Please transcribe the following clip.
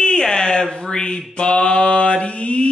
Everybody.